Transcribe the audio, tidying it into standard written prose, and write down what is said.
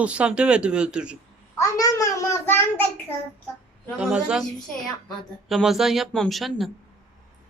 Olsam döve döve öldürürüm. Ona Ramazan da kızdı. Ramazan hiçbir şey yapmadı. Ramazan yapmamış annem.